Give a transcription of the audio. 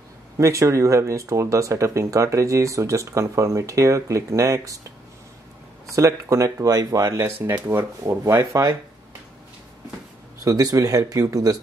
Make sure you have installed the setup in cartridges, so just confirm it here, click next. Select connect by wireless network or Wi-Fi. So this will help you to the